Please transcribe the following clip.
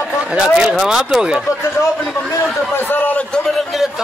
अच्छा, खेल समाप्त हो गया। बच्चे जाओ अपनी मम्मी ने उनसे पैसा ला दो।